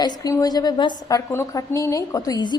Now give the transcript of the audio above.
Ice cream হয়ে যাবে, ব্যাস, আর কোনো খাটনিই নেই। কত ইজি।